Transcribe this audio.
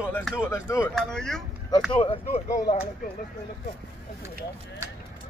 Let's do it. Let's do it. Follow you. Let's do it. Let's do it. Go line. Let's go. Let's go. Let's go. Let's do it, dog.